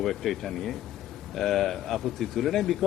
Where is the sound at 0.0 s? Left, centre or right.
Centre.